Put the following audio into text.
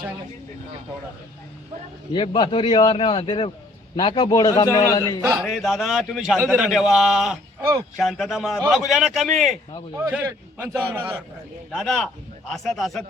एक बातोरी व्यवहार नाही होणार तेरे नाका बोर्ड सामने वाला नाही. अरे दादा, तुम्ही शांतता ठेवा, शांतता. मागू द्या ना कमी. मागू द्या. 55,000. दादा, हसत हसत.